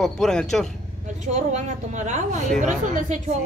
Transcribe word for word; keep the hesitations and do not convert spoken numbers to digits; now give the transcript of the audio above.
Pura en el chorro. Al chorro van a tomar agua, sí, yo por eso les echo agua.